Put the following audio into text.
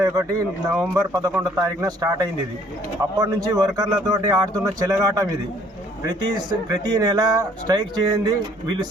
1 November 11వ తారీఖున start అయింది ఇది. అప్పటి నుంచి వర్కర్లతోటి ఆడుతున్న చెలగాటం ఇది. ప్రతి నెల స్ట్రైక్ చేయండి వీళ్ళు.